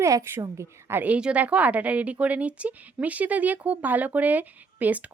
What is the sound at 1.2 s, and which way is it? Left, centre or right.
A woman's voice, centre.